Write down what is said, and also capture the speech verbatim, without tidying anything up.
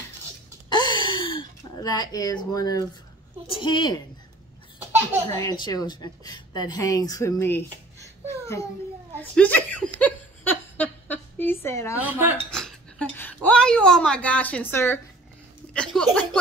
That is one of ten grandchildren that hangs with me. Oh my gosh. He said, oh my, why are you oh my gosh, and sir?